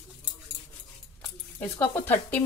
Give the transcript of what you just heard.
इसको आपको 30